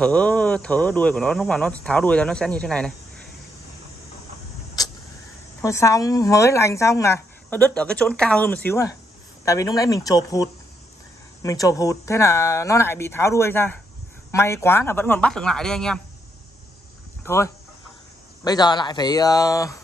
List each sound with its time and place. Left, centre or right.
0.0 s speech: centre
5.6 s speech: centre
17.2 s chicken: centre
18.4 s speech: centre